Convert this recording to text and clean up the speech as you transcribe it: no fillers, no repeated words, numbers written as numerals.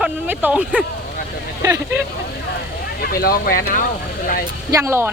นมันไม่ตรง เดี๋ยวไปลองแหวนเอาไม่เป็นไร ยังรอ